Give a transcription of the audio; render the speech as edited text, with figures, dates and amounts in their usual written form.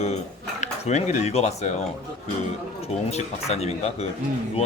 조행기를 읽어봤어요. 그 조홍식 박사님인가 그.